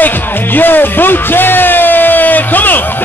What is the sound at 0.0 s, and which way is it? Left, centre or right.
Music, left.